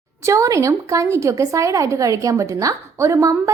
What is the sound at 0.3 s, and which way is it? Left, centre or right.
A woman's voice, right.